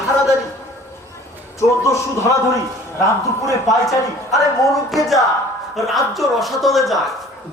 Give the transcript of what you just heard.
পাহারাদারি, চোর দস্যু ধরাধরি, রাত দুপুরে পায়চারি, আরে মরুকে যা, রাজ্য রসাতলে যাক।